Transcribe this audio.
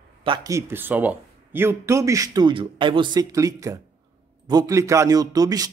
Tá aqui, pessoal, ó. YouTube Studio. Aí você clica. Vou clicar no YouTube.